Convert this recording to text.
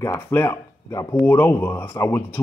Got flapped, got pulled over. I went to